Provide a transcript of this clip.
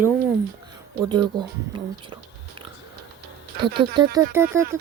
이러면 못 읽어. 너무 길어. 타타타타타타.